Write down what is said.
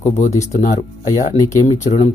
బోధిస్తున్నారు. అయ్యా, నీకేమి రుణం.